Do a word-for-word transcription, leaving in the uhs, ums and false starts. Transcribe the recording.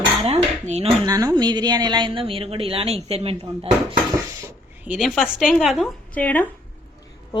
ఉన్నారా? నేను ఉన్నాను. మీ బిర్యానీ ఎలా అయిందో మీరు కూడా ఇలానే ఎక్సైట్మెంట్లో ఉంటారు. ఇదేం ఫస్ట్ టైం కాదు చేయడం.